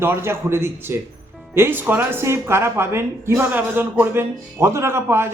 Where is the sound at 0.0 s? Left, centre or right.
Right.